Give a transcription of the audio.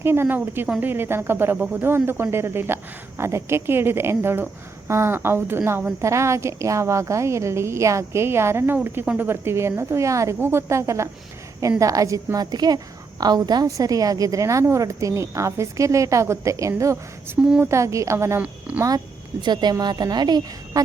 ನನ್ನ ಹುಡುಕಿಕೊಂಡು ಇಲ್ಲಿ ತನಕ ಬರಬಹುದು ಅಂದುಕೊಂಡಿರಲಿಲ್ಲ, ಅದಕ್ಕೆ ಕೇಳಿದೆ ಎಂದಳು. ಹಾಂ ಹೌದು, ನಾವೊಂಥರ ಹಾಗೆ, ಯಾವಾಗ ಎಲ್ಲಿ ಯಾಕೆ ಯಾರನ್ನು ಹುಡುಕಿಕೊಂಡು ಬರ್ತೀವಿ ಅನ್ನೋದು ಯಾರಿಗೂ ಗೊತ್ತಾಗಲ್ಲ ಎಂದ ಅಜಿತ್ ಮಾತಿಗೆ, ಹೌದಾ ಸರಿಯಾಗಿದ್ದರೆ ನಾನು ಹೊರಡ್ತೀನಿ, ಆಫೀಸ್ಗೆ ಲೇಟ್ ಆಗುತ್ತೆ ಎಂದು ಸ್ಮೂತಾಗಿ ಅವನ ಜೊತೆ ಮಾತನಾಡಿ.